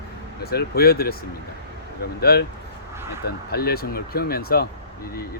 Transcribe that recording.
것을 보여드렸습니다. 여러분들 어떤 반려식물 키우면서 미리.